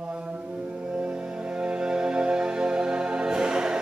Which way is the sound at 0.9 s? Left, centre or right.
Right.